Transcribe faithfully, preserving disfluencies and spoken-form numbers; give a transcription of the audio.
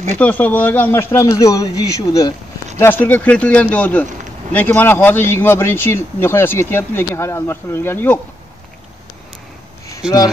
Beton stolbalarga almashtiramiz deyishuvdi. Dasturga kiritilgan devdi. Lekin mana hozir yigirma birinchi yil nihoyasiga yetyapti, lekin hali almashtirilgani yo'q. Shular.